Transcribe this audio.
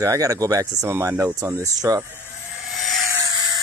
I got to go back to some of my notes on this truck.